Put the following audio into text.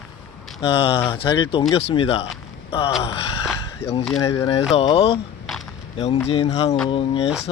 아, 자리를 또 옮겼습니다. 아, 영진해변에서 영진항에서.